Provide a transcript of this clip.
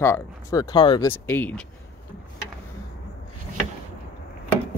For a car of this age.